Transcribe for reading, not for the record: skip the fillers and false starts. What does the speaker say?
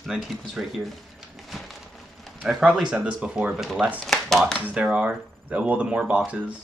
19th is right here. I've probably said this before, but the less boxes there are, well, the more boxes.